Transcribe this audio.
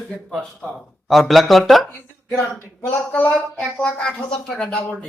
Gate pass তাও। আর black কালারটা? Guarantee. Black colour 1,08,000 টাকা, ডাবল।